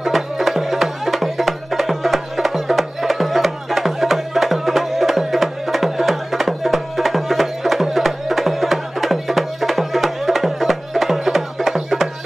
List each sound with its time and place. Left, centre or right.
0.0 s music: centre